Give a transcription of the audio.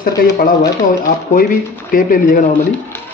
का ये पड़ा हुआ है, तो आप कोई भी टेप ले लीजिएगा नॉर्मली।